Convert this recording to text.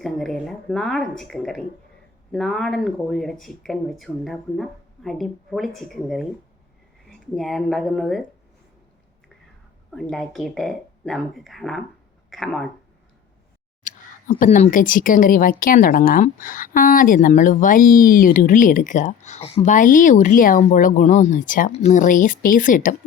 Chicken കറിയല്ല, നാടൻ chicken കറി. നാടൻ കോഴിയുടെ ചിക്കൻ വെച്ച് ഉണ്ടാക്കുന്ന അടിപൊളി ചിക്കൻ കറി ഞാൻ ഉണ്ടാക്കുന്നത്. ഉണ്ടാക്കിയിട്ട് നമുക്ക് കാണാം. Come on. അപ്പം നമുക്ക് ചിക്കൻ കറി വയ്ക്കാൻ തുടങ്ങാം. ആദ്യം നമ്മൾ വലിയൊരു ഉരുളി എടുക്കുക. വലിയ ഉരുളിയാകുമ്പോഴുള്ള ഗുണമെന്ന് വെച്ചാൽ നിറയെ സ്പേസ് കിട്ടും.